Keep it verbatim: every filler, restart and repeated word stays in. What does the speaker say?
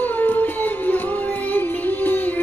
When you're near.